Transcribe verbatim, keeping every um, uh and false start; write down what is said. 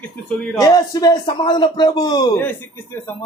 கிறிஸ்து சொல்கிறார். இயேசுவே சமாதான பிரபு. இயேசு கிறிஸ்து.